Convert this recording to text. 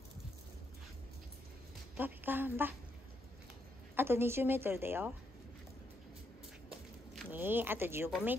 トビガンバ。あと20メートルだよ。ねえ、あと15メー